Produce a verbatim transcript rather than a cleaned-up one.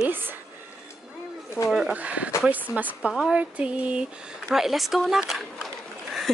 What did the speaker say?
For a Christmas party. Right, let's go, Nak.